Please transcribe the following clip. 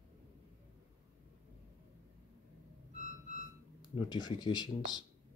Notifications.